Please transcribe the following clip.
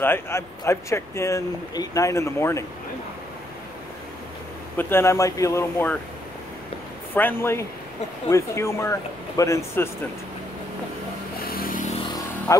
I've checked in 8, 9 in the morning. But then I might be a little more friendly with humor, but insistent. I